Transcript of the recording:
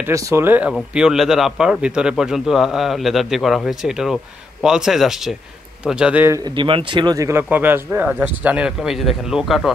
এর সোলে এবং pure leather আপার, ভিতরে পর্যন্ত লেদার দিয়ে করা হয়েছে। এটারও অল সাইজ আসছে। তো যাদের ডিমান্ড ছিল যেগুলো কবে আসবে, আর জাস্ট জানিয়ে রাখলাম। এই যে দেখেন লো কাটও।